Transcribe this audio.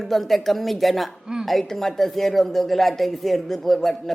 ಅಂತ ಕಮ್ಮಿ ಜನ ಐಟ್ ಮಾತ ಸೇರೊಂದು ಗಲಾಟೆಗೆ ಸೇರ್ದು.